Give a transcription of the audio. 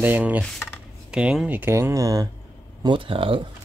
Đen nha. Kén thì kén mút hở.